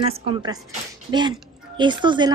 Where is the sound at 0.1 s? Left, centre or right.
Centre.